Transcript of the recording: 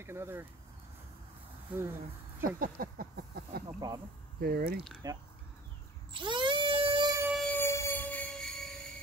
Take another chunk. No problem. Okay, you ready? Yeah.